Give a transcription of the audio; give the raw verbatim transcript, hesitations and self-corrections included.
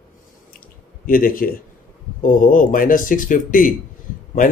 ये देखिए, ओहो, minus six fifty.